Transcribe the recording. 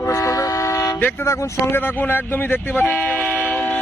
প্রবেশ করবে। দেখতে থাকুন, সঙ্গে থাকুন, একদমই দেখতে পাচ্ছেন।